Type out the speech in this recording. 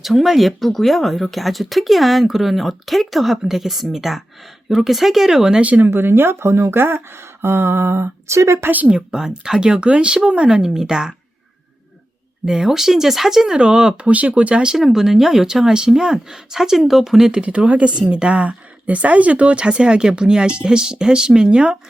정말 예쁘고요. 이렇게 아주 특이한 그런 캐릭터 화분 되겠습니다. 이렇게 세 개를 원하시는 분은요. 번호가 786번, 가격은 15만 원입니다. 네, 혹시 이제 사진으로 보시고자 하시는 분은요, 요청하시면 사진도 보내드리도록 하겠습니다. 네, 사이즈도 자세하게 문의하시면요.